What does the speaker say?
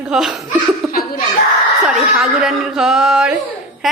ঘর, সরি হাগুরানির ঘর।